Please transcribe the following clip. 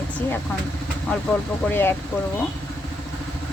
এখন অল্প অল্প করে অ্যাড করব।